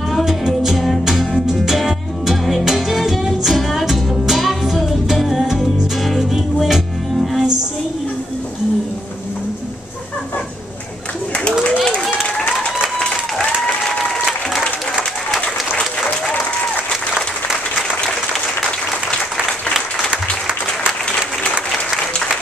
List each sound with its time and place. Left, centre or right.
0.1 s music: centre
13.7 s applause: centre